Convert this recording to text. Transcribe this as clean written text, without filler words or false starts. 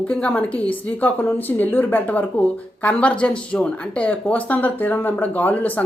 ముఖ్యంగా మనకి శ్రీకాకుళం నుంచి నెల్లూరు బెల్ట్ వరకు కన్వర్జెన్స్ జోన్ అంటే కోస్తాంధ్ర తీరం వెంబడ గాలుల